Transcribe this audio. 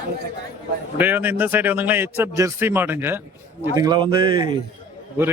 அப்படியே வந்து இந்த சைடு வந்துங்களா HF Jersey மாடுங்க. இதுங்களாம் வந்து ஒரு